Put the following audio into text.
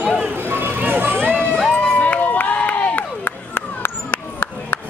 Sail away!